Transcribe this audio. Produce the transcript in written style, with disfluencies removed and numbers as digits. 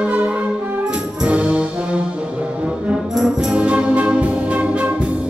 (no speech)